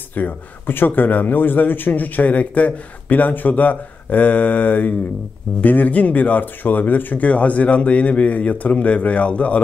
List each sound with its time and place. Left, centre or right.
0.1 s speech: left
7.2 s a man's voice: left